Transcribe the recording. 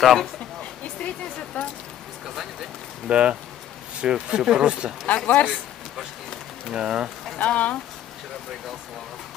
Там. И встретимся там. Из Казани, да? Да. Все просто. Ак Барс. Да. А. Вчера проиграл Салават.